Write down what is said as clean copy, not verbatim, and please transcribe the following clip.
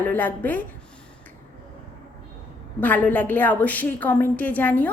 লাগবে। ভালো লাগলে অবশ্যই কমেন্টে জানিও।